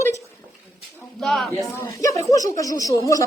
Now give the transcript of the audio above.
Да. Я приходжу, кажу, що можна.